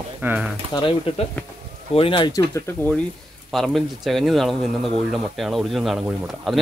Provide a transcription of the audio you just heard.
തറയിൽ വിട്ടിട്ട് കോഴീനെ അഴിച്ചു വിട്ടിട്ട് കോഴി പറമ്പിൽ ചെകഞ്ഞ് നടന്ന് തിന്നുന്ന കോഴിയുടെ മുട്ടയാണ് ഒറിജിനൽ നാടൻ കോഴി മുട്ട. അതിനെ.